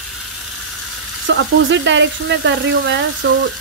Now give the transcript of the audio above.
So opposite direction में कर रही हूँ मैं। सो।